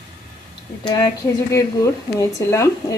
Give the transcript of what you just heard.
এটা খেজুরের গুড় নিয়েছিলাম।